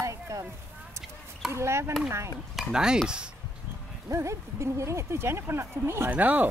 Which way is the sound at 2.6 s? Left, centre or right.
Centre.